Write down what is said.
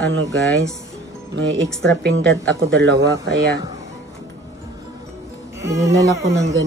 Ano guys, may extra pendant ako dalawa, kaya binilan ako ng ganito.